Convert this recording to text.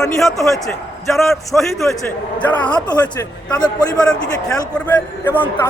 নিহত হয়েছে, যারা শহীদ হয়েছে, যারা আহত হয়েছে, তাদের পরিবারের দিকে খেয়াল করবে এবং।